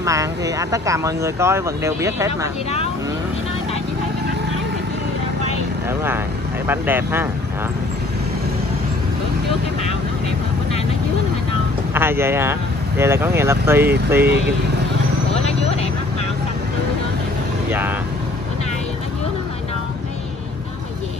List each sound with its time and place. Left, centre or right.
0.0 s speech: centre
5.9 s speech: centre
11.9 s speech: centre
15.3 s a sound: centre
17.6 s speech: centre